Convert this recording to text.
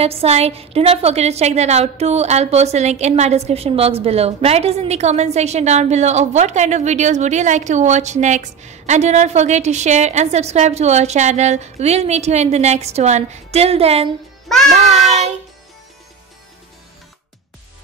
Website. Do not forget to check that out too. I'll post a link in my description box below. Write us in the comment section down below of what kind of videos would you like to watch next. And do not forget to share and subscribe to our channel. We'll meet you in the next one. Till then, bye!